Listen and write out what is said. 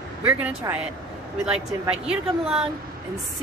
We're gonna try it. We'd like to invite you to come along and see.